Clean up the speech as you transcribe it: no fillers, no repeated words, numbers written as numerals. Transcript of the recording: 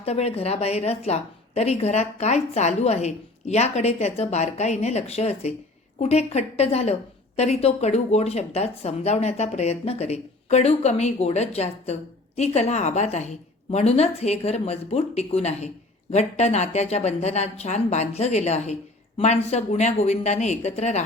वेळ घराबाहेर असला तरी घरात काय चालू आहे याकडे त्याचं बारकाईने लक्ष असे. कुठे खट्ट झालं तरी तो कडू गोड शब्दात समजावण्याचा प्रयत्न करे. कडू कमी गोडच जास्त, ती कला आबात आहे. म्हणूनच हे घर मजबूत टिकून आहे. घट्ट नात्याच्या बंधनात छान बांधलं गेलं आहे. माणसं गुण्या गोविंदाने एकत्र.